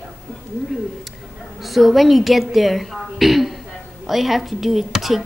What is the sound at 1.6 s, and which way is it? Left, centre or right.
A woman's voice, centre.